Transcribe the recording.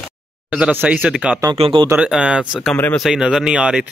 ज़रा सही से दिखाता हूँ क्योंकि उधर कमरे में सही नज़र नहीं आ रही थी।